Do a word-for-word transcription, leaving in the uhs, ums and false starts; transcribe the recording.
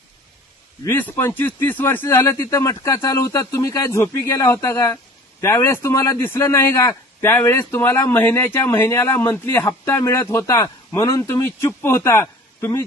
वीस पंचवीस तीस वर्ष झालं तिथं मटका चालू होता, तुम्ही काय झोपी गेला होता का? त्यावेळेस तुम्हाला दिसलं नाही का? त्यावेळेस तुम्हाला महिन्याच्या महिन्याला मंथली हप्ता मिळत होता म्हणून तुम्ही चुप्प होता. तुम्ही.